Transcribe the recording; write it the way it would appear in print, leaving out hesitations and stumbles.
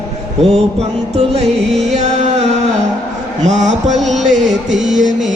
ఓ పంతులయ్యా మా పల్లె తీయని.